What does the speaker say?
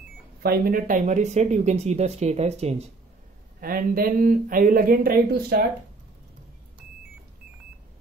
5-minute timer is set. You can see the state has changed. And then I will again try to start.